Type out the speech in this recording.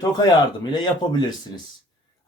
Toka yardımıyla yapabilirsiniz.